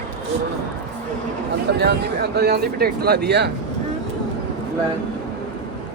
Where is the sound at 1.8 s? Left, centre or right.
Right.